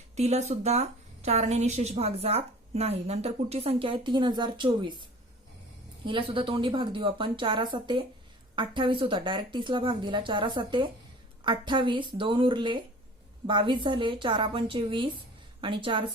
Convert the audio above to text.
तिला सुद्धा 4ने निशेष भाग जात नाही. नंतर पुढची संख्या आहे 3024. हिला सुद्धा तोंडी भाग देऊ आपण. 4 साते 28 होता, डायरेक्ट 30ला भाग दिला. 4 साते 28, 2 उरले, 22 झाले. 4 पंचे 20 आणि 4.